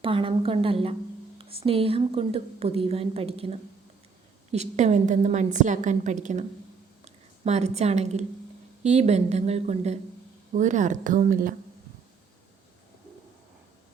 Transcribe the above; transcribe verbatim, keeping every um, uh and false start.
പണം കൊണ്ടല്ല, സ്നേഹം കൊണ്ട് പൊതിയുവാൻ പഠിക്കണം. ഇഷ്ടമെന്തെന്ന് മനസ്സിലാക്കാൻ പഠിക്കണം. മറിച്ചാണെങ്കിൽ ഈ ബന്ധങ്ങൾ കൊണ്ട് ഒരർത്ഥവുമില്ല.